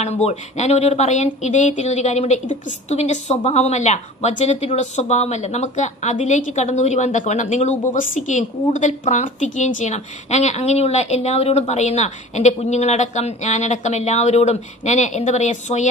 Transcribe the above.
കാണുമ്പോൾ ഞാൻ അവരോട് പറയാൻ ഇടയായിത്തീരുന്നൊരു കാര്യമുണ്ട്. ഇത് ക്രിസ്തുവിന്റെ സ്വഭാവമല്ല, വചനത്തിലുള്ള സ്വഭാവമല്ല. നമുക്ക് അതിലേക്ക് കടന്നു വരുവാൻ തക്കവണ്ണം നിങ്ങൾ ഉപവസിക്കുകയും കൂടുതൽ പ്രാർത്ഥിക്കുകയും ചെയ്യണം. ഞാൻ അങ്ങനെയുള്ള എല്ലാവരോടും പറയുന്ന, എന്റെ കുഞ്ഞുങ്ങളടക്കം ഞാനടക്കം എല്ലാവരോടും ഞാൻ എന്താ പറയുക, സ്വയം.